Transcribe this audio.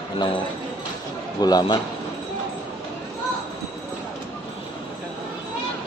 Ng gulaman.